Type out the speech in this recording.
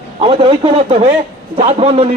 আমাদের ঐক্যবদ্ধ হয়ে জাত বন্ধ।